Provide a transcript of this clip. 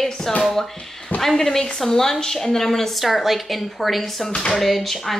So I'm gonna make some lunch and then I'm gonna start like importing some footage on.